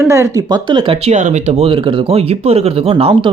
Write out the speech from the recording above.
2010 கட்சி ஆரம்பித்த போது இருக்கிறதுக்கும் இப்போ இருக்கிறதுக்கும் நாம்